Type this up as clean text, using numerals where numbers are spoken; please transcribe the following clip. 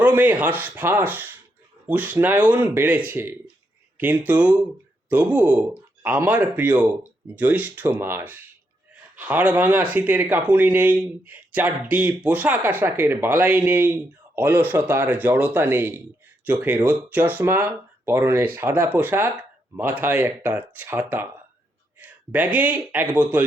গরমে হাঁসফাঁস, উষ্ণায়ন বেড়েছে, কিন্তু তবুও আমার প্রিয় জ্যৈষ্ঠ মাস। হাড় ভাঙা শীতের কাঁপুনি নেই, চাড্ডি পোশাক আশাকের বালাই নেই, অলসতার জড়তা নেই। চোখে রোদ চশমা, পরনে সাদা পোশাক, মাথায় একটা ছাতা, ব্যাগে এক বোতল।